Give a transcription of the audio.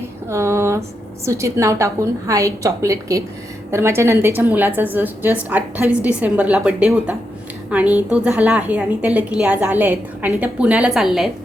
सुचित नाव टाकून हा एक चॉकलेट केक. तर माझ्या नंदेच्या मुलाचा जस्ट 28 डिसेंबरला बड्डे होता आणि तो झाला आहे आणि त्या लकीली आज आल्या आहेत आणि त्या पुण्याला चालल्या आहेत.